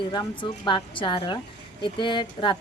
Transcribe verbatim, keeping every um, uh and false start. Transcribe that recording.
श्रीराम चौक बाग चार येथे रात.